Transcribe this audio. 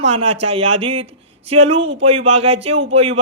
मानाच्या यादीत सेलू उपविभागाचे उपविभाग.